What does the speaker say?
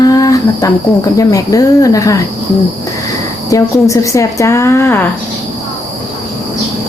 มาตำกุ้งกับยายแม็กเด้อนะคะ แจ่วกุ้งแซ่บๆจ้า